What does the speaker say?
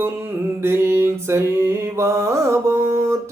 குன்றில் செல்வா போற்றி.